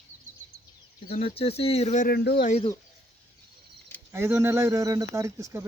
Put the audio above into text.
ఇతను వచ్చేసి 22/5, 5వ నెల 22వ తారీఖు తీసుకుపోయి.